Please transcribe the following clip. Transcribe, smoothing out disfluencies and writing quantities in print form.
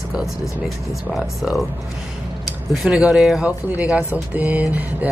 To go to this Mexican spot, so we finna go there. Hopefully they got something that